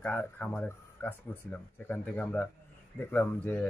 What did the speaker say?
খামারে কাজ করছিলাম। সেখান থেকে আমরা দেখলাম যে।